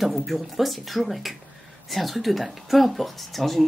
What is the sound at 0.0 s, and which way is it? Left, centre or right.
Speech, centre.